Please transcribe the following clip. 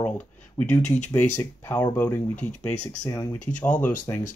We do teach basic powerboating, we teach basic sailing, we teach all those things.